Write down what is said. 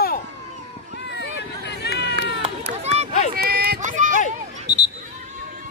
Hei.